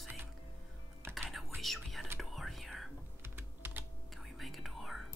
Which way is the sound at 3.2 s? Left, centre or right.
Right.